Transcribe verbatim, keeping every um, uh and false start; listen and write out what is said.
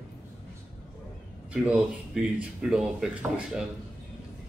Freedom of speech, freedom of expression.